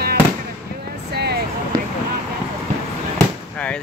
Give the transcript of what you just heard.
Look at USA. Oh my God, that's All right.